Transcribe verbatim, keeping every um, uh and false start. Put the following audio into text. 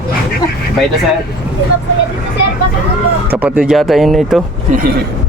Bye ito, sir. Kapatid yata yun ito.